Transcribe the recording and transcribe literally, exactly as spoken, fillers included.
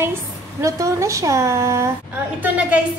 Guys, luto na siya. Uh, ito na guys.